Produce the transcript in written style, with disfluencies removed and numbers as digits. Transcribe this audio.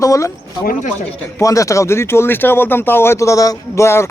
বললেন? 50 টাকা। যদি 40 টাকা বলতাম তাও হয়তো দাদা দয়ার।